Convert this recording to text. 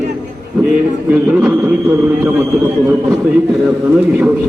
हे वेंझुर्ले सांस्कृतिक चळवळीच्या माध्यमातून होत असतं. ही खऱ्या अर्थानं ईश्वर.